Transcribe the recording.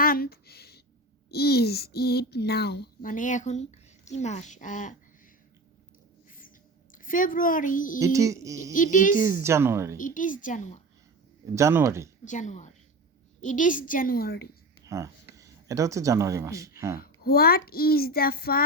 Month is it now? মানে এখন কি মাস? February. It is January. It is January. January. January. It is January. হ্যাঁ, এটা হচ্ছে জানুয়ারি মাস, হ্যাঁ। What is the